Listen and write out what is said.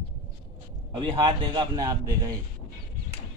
अभी हाथ देगा, अपने आप देगा ये।